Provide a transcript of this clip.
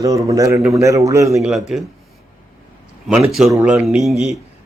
1 மணி நேரம் 2 மணி நேரம் உள்ளே இருந்தீங்களாக்கு மனச்சோர்வுலாம் நீங்கி.